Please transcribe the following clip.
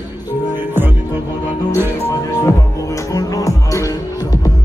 J'ai une famille trop grande à nourrir, je veux pas mourir pour le nom de ma rue.